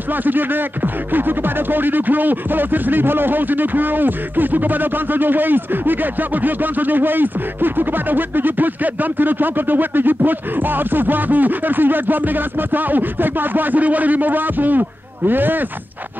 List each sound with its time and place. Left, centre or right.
0.1 s speech: right